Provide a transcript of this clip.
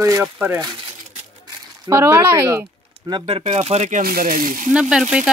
ये अपर है। फर वाला है ये। 90 रुपए का फर के अंदर है जी। 90 रुपए का।